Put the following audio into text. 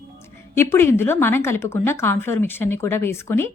ఇప్పుడు ఇందులో మనం కలుపుకున్న కార్న్ఫ్లోర్ మిక్చర్ని కూడా వేసుకొని